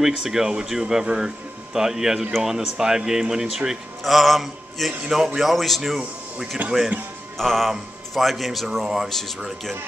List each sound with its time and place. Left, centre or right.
0.0 s speech: centre
4.0 s mantra: centre
5.1 s speech: centre
6.6 s speech: right
7.3 s speech: centre